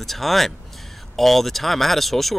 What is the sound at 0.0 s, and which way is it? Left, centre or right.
Speech, centre.